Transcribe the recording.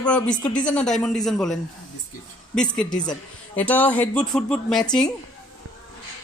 Biscuit design না diamond design বলেন? Biscuit design. এটা হেডবুট ফুটবুট ম্যাচিং।